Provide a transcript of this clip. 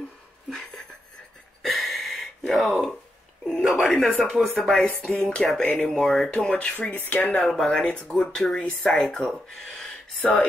Yo, nobody not supposed to buy steam cap anymore. Too much free scandal bag, and it's good to recycle. So